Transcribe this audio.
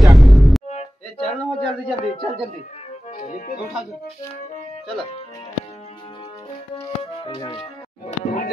ए चल ना हो जल्दी जल्दी, चल जल्दी। उठा चल।